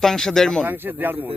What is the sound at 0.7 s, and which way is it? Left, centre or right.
Speech, right.